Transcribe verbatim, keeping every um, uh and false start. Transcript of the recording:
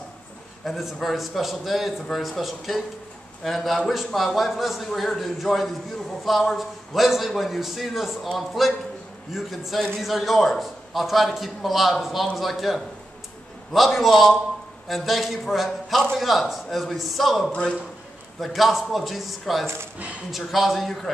And it's a very special day. It's a very special cake. And I wish my wife Leslie were here to enjoy these beautiful flowers. Leslie, when you see this on Flick, you can say these are yours. I'll try to keep them alive as long as I can. Love you all, and thank you for helping us as we celebrate the gospel of Jesus Christ in Cherkasy, Ukraine.